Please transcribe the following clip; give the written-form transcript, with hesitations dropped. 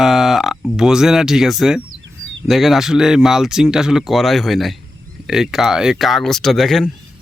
বোঝে না, ঠিক আছে। দেখেন আসলে মালচিংটা আসলে করাই হয় নাই। এই কাগজটা দেখেন।